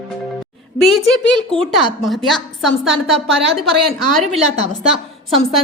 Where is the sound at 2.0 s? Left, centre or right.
Centre.